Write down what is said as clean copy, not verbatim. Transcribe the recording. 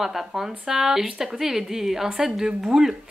On va pas prendre ça. Et juste à côté il y avait un set de boules.